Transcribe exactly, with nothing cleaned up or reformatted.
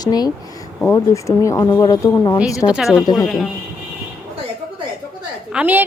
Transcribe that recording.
নেই, ওর দুষ্টুমি অনবরত নন স্টপ চলতে থাকে। আমি।